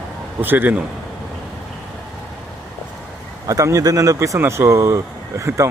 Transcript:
У ширину. А там ніде не написано, що там.